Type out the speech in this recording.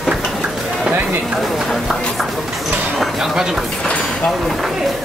사장님, 양파 좀 주세요.